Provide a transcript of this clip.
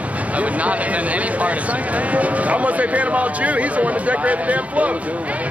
I would not have been any part of it. I must say Panama Jew, he's the one that decorated the damn float.